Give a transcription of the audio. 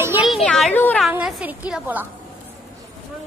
நீ அழுவுறாங்க. சரி கீழே போலாம்.